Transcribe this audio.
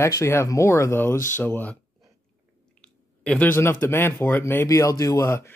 I actually have more of those, so if there's enough demand for it, maybe I'll do a